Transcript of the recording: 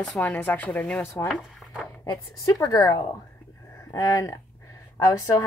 This one is actually their newest one. It's Soupergirl. And I was so